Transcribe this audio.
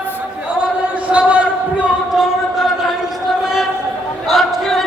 আমাদের সবার প্রিয় জননেতা নাহিদ ইসলামের আজকে।